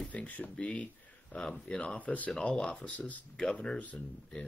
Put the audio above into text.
Think should be in office, in all offices, governors and